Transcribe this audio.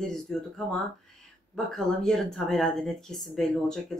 Diyorduk ama bakalım yarın tam herhalde net kesin belli olacak ya.